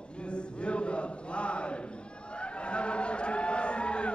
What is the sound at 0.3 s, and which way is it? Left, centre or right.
Chant, left.